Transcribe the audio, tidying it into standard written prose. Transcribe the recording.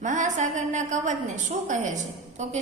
મહાસાગરના કવચને શું કહે છે? તો કે